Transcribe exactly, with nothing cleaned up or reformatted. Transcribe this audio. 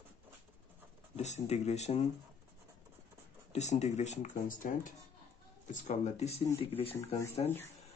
Disintegration disintegration constant. It's called the disintegration constant.